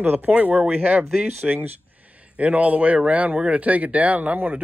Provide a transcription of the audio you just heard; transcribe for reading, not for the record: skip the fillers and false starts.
To the point where we have these things in all the way around, we're going to take it down, and I'm going to do